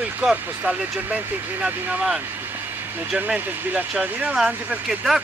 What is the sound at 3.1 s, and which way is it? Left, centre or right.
Speech, right.